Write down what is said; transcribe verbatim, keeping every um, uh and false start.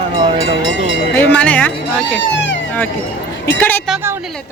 ఇవి మనయా? Okay okay, ఇక్కడ ఎత్తగా ఉండి.